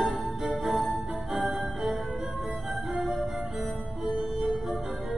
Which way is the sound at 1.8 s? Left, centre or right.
Centre.